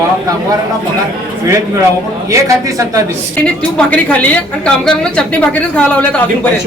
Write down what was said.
कामगारांना पगार वेळेत मिळावं म्हणून एक हाती सत्ता दिली. त्यांनी तूप भाकरी खाल्ली आणि कामगारांना चटणी भाकरीच खायला लावल्यात अजूनपर्यंत.